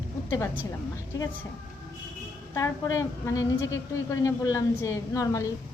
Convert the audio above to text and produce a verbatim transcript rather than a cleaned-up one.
উঠতে পারছিলাম না, ঠিক আছে। তারপরে মানে নিজেকে একটু ই করে নিয়ে বললাম যে নর্মালি।